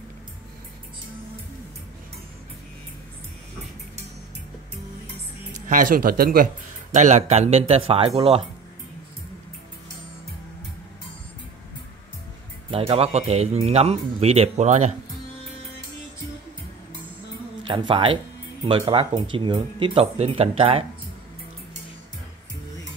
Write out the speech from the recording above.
Hai số điện thoại chính của em. Đây là cạnh bên tay phải của loa. Đây các bác có thể ngắm vẻ đẹp của nó nha. Cạnh phải, mời các bác cùng chiêm ngưỡng. Tiếp tục đến cạnh trái.